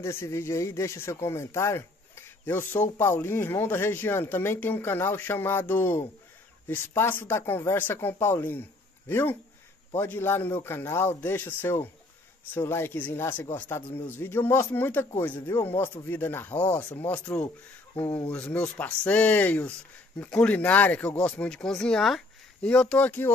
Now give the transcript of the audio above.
Desse vídeo aí, deixa seu comentário. Eu sou o Paulinho, irmão da Regiane. Também tem um canal chamado Espaço da Conversa com Paulinho, viu? Pode ir lá no meu canal, deixa seu likezinho lá se gostar dos meus vídeos. Eu mostro muita coisa, viu? Eu mostro vida na roça, mostro os meus passeios, culinária, que eu gosto muito de cozinhar. E eu tô aqui.